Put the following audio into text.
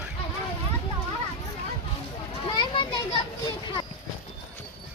નહીં, મને ગમતી.